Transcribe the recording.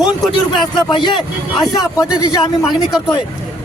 2 कोटी रुपये असला पाहिजे, अशा पद्धतीची आम्ही मागणी करतोय.